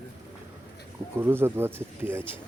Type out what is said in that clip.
Кукуруза 25.